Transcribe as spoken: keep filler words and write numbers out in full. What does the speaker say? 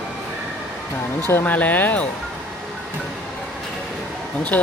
อ่าน้องเชอมาแล้ว น้องเชอ